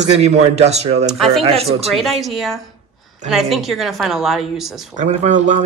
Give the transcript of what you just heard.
Is going to be more industrial than for I think that's a great idea. And I think you're going to find a lot of uses for it. I'm going to find a lot of